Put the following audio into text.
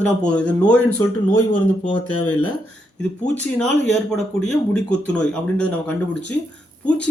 போதும். இது நோயின்னு சொல்லிட்டு நோய் மருந்து போக தேவையில்லை. இது பூச்சியினால் ஏற்படக்கூடிய முடி கொத்து நோய் அப்படின்றத நம்ம கண்டுபிடிச்சி பூச்சி.